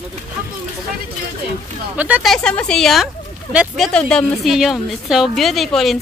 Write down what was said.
Punta tayo sa museum? Let's go to the museum. It's so beautiful.